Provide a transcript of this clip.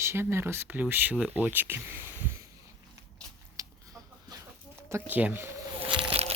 Ще не розплющили очки. Таке.